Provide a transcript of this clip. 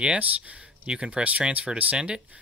Yes. You can press transfer to send it.